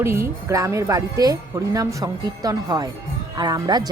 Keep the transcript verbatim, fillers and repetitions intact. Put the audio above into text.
গ্রামের বাড়িতে হরিনাম সংকীর্তন হয় আর আমরা।